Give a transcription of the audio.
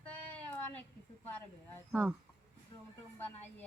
অনেক কিছু পারবে হয়তো। হ্যাঁ। রুম টুম বানাইয়ে।